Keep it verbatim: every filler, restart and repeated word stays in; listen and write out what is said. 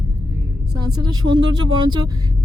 সানসেটের সৌন্দর্য বরঞ্চ।